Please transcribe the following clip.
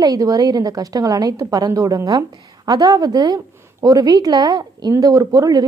இதுவரை இருந்த கஷ்டங்கள் அனைத்தும் பறந்தோடுங்க. அதாவது ஒரு வீட்டில் இந்த ஒரு பொருள்.